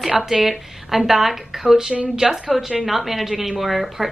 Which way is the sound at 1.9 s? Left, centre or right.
Right.